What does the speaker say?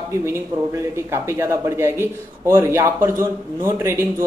आपकी winning probability काफी ज्यादा बढ़ जाएगी। और यहाँ पर जो नो ट्रेडिंग जो